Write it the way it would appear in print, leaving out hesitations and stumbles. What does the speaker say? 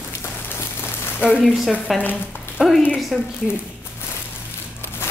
Oh, you're so funny. Oh, you're so cute.